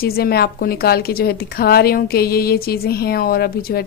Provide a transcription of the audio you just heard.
चीज़ें मैं आपको निकाल के जो है दिखा रही हूँ कि ये चीज़ें हैं। और अभी जो है।